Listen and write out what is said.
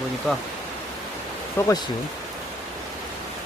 보니까 썩었시오.